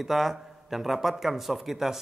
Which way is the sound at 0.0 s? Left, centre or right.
Centre.